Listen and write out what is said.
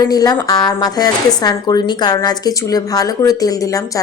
নিলাম। আর মাথায় আজকে স্নান করিনি, কারণ আজকে চুলে ভালো করে তেল দিলাম।